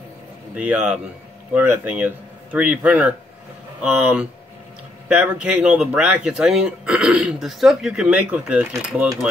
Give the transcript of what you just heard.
The whatever that thing is, 3D printer. Fabricating all the brackets. I mean, the stuff you can make with this just blows my